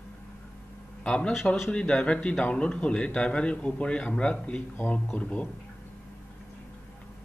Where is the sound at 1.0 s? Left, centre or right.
Centre.